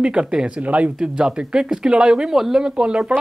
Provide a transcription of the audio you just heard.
भी करते हैं ऐसे, लड़ाई होती है जाते, किसकी लड़ाई हो गई मोहल्ले में, कौन लड़ पड़ा।